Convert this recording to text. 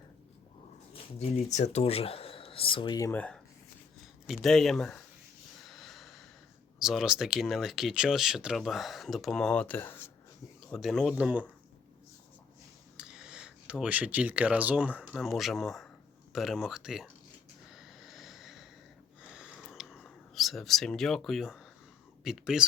Діліться теж своїми ідеями. Зараз такий нелегкий час, що треба допомагати один одному. Тому що тільки разом ми можемо перемогти. Все, всім дякую. Підписуйтесь.